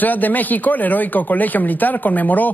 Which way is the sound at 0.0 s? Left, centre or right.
Left.